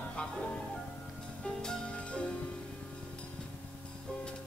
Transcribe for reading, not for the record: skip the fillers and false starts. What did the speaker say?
Popular.